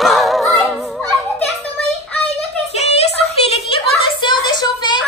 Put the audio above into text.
Ai, ai, minha testa, mãe. Ai, minha testa. Que isso, filha? O que aconteceu? Deixa eu ver.